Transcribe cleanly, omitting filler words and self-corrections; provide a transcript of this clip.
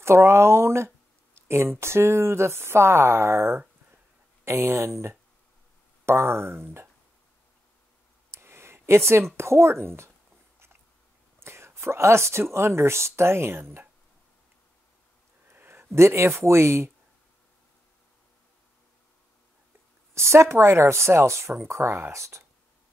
Thrown into the fire and burned. It's important for us to understand that if we separate ourselves from Christ,